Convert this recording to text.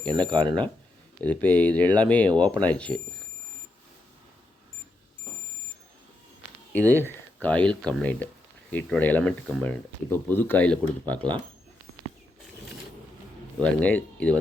என்ன காரணம்னா இது எல்லாமே ஓப்பன் ஆயிடுச்சு. இது காயில் கம்ப்ளைண்ட்டு, ஹீட்டரோட எலமெண்ட் கம்ப்ளைண்ட். இப்போ புது காயில் கொடுத்து பார்க்கலாம். பாருங்க, இது.